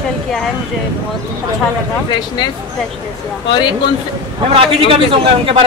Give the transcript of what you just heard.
किया है, मुझे बहुत अच्छा लगा। फ्रेशनेस। फ्रेशनेस या। और ये कौन से? मैम, राखी जी का भी सॉन्ग है, उनके बारे।